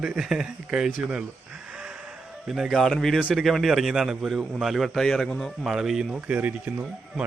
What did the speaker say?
കഴിച്ചു എന്നേ ഉള്ളൂ. പിന്നെ ഗാർഡൻ വീഡിയോസ് എടുക്കാൻ വേണ്ടി ഇറങ്ങിയതാണ്. ഇപ്പോൾ ഒരു 3-4 വട്ടമായി ഇറങ്ങുന്നു, മഴ പെയ്യുന്നു, കയറിയിരിക്കുന്നു, മഴ.